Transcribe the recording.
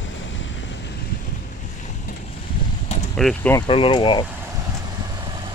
We're just going for a little walk.